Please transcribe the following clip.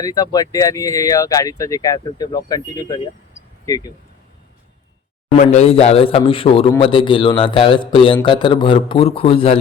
Birthday आणि हे गाडीचं जे काय असेल ते ब्लॉग कंटिन्यू करूया. ठीक आहे. मंडळी, ज्यावेळेस आम्ही शोरूममध्ये गेलो ना, त्यावेळेस प्रियंका तर भरपूर खुश झाली.